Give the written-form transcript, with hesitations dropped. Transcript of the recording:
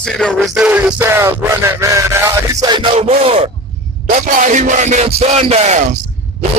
See them resilient sounds run that man out. He say no more. That's why he run them sundowns.